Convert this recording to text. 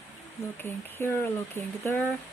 Looking here, looking there.